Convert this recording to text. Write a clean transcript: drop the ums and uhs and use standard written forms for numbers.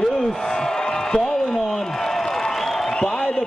Loose, fallen on by the